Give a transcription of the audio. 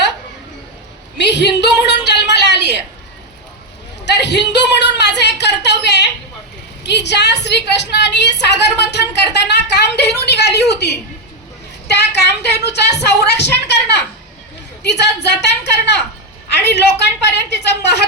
मी हिंदू म्हणून जन्माला आली आहे, तर हिंदू म्हणून माझं एक कर्तव्य आहे की ज्या श्रीकृष्णाने सागर मंथन करताना कामधेनू निघाली होती, त्या कामधेनूचं संरक्षण करणं, तिचं जतन करणं आणि लोकांपर्यंत तिचं महत्व.